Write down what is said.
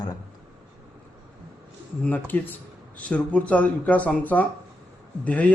नक्कीच शिरपूरचा विकास आमचा ध्येय.